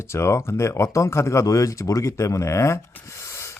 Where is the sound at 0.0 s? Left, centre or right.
Left.